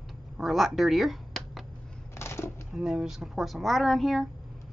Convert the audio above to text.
Or a lot dirtier. And then we're just gonna pour some water on here.